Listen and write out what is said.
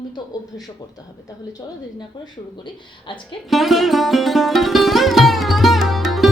অভ্যেসও করতে হবে। তাহলে চলো দেরি না করে শুরু করি আজকে।